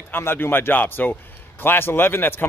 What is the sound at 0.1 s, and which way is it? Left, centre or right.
Speech, left.